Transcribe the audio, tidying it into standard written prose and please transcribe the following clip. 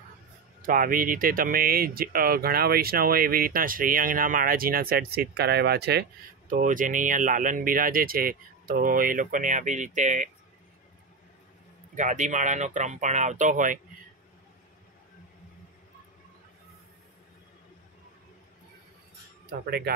તો આવી રીતે તમે ઘણા વૈષ્ણવો એવી રીતના શ્રીઅંગના માળાજીના સેટ સિદ્ધ કરાવ્યા છે. તો જેને અહીંયા લાલન બિરાજે છે તો એ લોકોને આવી રીતે ગાદીમાળાનો ક્રમ પણ આવતો હોય. તો આપણે.